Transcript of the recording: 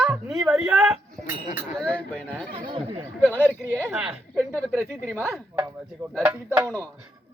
நீ வரியா? பையனை இப்ப அழகா இருக்கிறியே, பெண்கள் பத்தி ரசி தெரியுமா? ரசிக்கித்தான் ஆகணும்.